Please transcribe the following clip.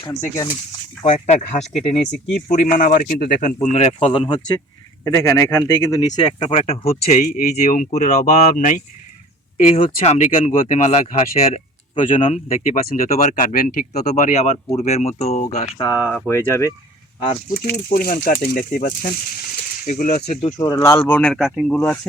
এখান থেকে আমি কয়েকটা ঘাস কেটে নিয়েছি, কি পরিমাণ আবার কিন্তু দেখেন পুনরায় ফলন হচ্ছে। দেখেন এখান থেকে কিন্তু নিচে একটা পর একটা হচ্ছেই, এই যে অঙ্কুরের অভাব নাই। এই হচ্ছে আমেরিকান গুয়াতেমালা ঘাসের প্রজনন, দেখতে পাচ্ছেন যতবার কাটবেন ঠিক ততবারই আবার পূর্বের মতো ঘাসটা হয়ে যাবে। আর প্রচুর পরিমাণ কাটিং দেখতেই পাচ্ছেন, এগুলো হচ্ছে দুশোর লাল বর্ণের কাটিংগুলো আছে।